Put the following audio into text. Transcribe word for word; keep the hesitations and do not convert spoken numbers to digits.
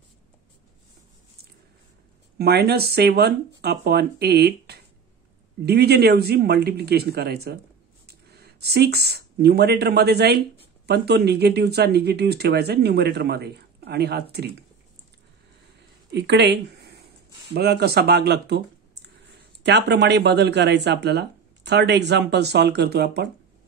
Minus seven upon eight, division ऐवजी multiplication करायचं. Six न्यूमरेटरमध्ये जाईल, पण तो निगेटिव्हचा निगेटिव्ह ठेवायचा न्यूमरेटरमध्ये आणि हा थ्री. इकडे बघा कसा भाग लागतो, त्याप्रमाणे बदल करायचा आपल्याला. Third example solve करतोय आपण.